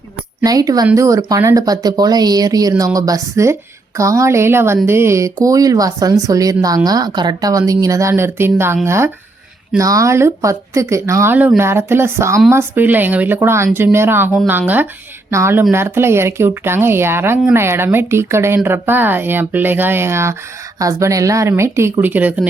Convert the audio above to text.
Night வந்து ஒரு 12:10 போல் ஏறி இருந்தவங்க பஸ்ஸு. காலையில் வந்து கோயில் வாசல்னு சொல்லியிருந்தாங்க. கரெக்டாக வந்து இங்கே தான் நிறுத்தியிருந்தாங்க. 4:10க்கு 4 மணி நேரத்தில் செம்ம ஸ்பீடில், எங்கள் வீட்டில் கூட 5 மணி நேரம் ஆகும்னாங்க, 4 மணி நேரத்தில் இறக்கி விட்டுட்டாங்க. இறங்குன இடமே டீ கடைன்றப்ப என் பிள்ளைக, என் ஹஸ்பண்ட் எல்லாருமே டீ குடிக்கிறதுக்கு.